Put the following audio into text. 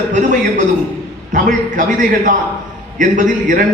பெருமை என்பதும் தமிழ் கவிதைகள் தான் என்பதில் இரண்டு.